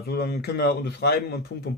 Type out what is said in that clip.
So, dann können wir unterschreiben und Punkt, Punkt,